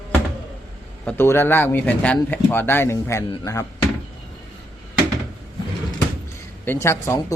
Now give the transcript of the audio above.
ประตูด้านล่างมีแผ่นชั้นถอดได้หนึ่งแผ่นนะครับ เป็นชัก2ตัว